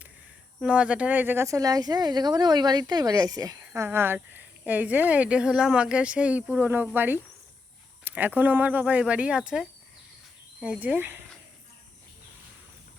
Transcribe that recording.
নওয়াজাটারা এই জায়গা চলে আসে, এই জায়গা মানে ওই বাড়িতে এই বাড়ি আইসে। আর এই যে এইটা হলো আমাদের সেই পুরনো বাড়ি, এখন আমার বাবা এই বাড়ি আছে। এই যে।